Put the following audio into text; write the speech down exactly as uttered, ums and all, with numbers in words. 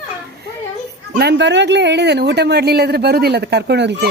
ನಾನು ಬರುವಾಗಲೇ ಹೇಳಿದ್ದೇನೆ, ಊಟ ಮಾಡ್ಲಿಲ್ಲ ಅಂದ್ರೆ ಬರುದಿಲ್ಲ, ಅದು ಕರ್ಕೊಂಡು ಹೋಗ್ಲಿಕ್ಕೆ.